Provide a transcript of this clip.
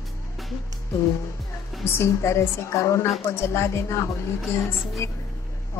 तो उसी तरह से कोरोना को जला देना होली के इसमें।